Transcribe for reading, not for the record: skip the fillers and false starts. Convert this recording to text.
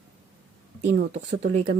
Tinutukso tuloy kami.